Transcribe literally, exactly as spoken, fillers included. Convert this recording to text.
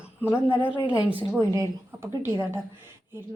നമ്മൾ ഇന്നലെ റിലയൻസിൽ പോയിട്ടുണ്ടായിരുന്നു, അപ്പോൾ കിട്ടിയതാട്ടോ.